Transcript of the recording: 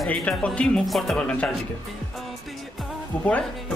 এই ট্রাইপডটি মুভ করতে পারবেন চারিদিকে, উপরে।